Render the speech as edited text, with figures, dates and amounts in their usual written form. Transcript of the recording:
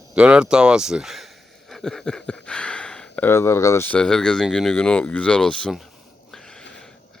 Döner tavası. Evet arkadaşlar, herkesin günü güzel olsun.